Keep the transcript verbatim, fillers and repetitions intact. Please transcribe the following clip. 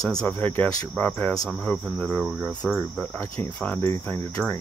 Since I've had gastric bypass, I'm hoping that it'll go through, but I can't find anything to drink.